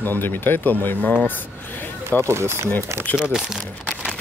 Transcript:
飲んでみたいと思います。あとですね、こちらですね。